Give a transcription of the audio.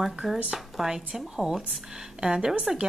Markers by Tim Holtz, and there was a